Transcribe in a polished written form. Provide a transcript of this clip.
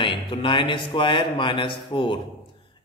9, तो 9 square minus 4